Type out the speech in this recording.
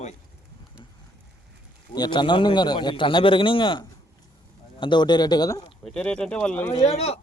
ఎట్లన్నా ఉంది ఇంకా, ఎట్లన్నా పెరిగినాయి ఇంకా. అంతా ఒకటే రేటే కదా. పెట్టే రేట్ అంటే వాళ్ళు.